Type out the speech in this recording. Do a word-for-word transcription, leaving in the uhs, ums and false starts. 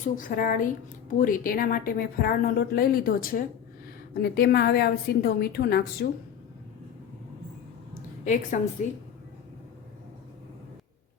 ફરાળી પૂરી. તેના માટે મેં ફરાળનો લોટ લઈ લીધો છે અને તેમાં હવે આ સિંધવ મીઠું નાખશું એક ચમચી.